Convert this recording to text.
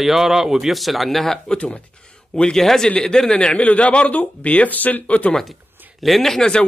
السيارة وبيفصل عنها اوتوماتيك. والجهاز اللي قدرنا نعمله ده برضو بيفصل اوتوماتيك، لأن إحنا.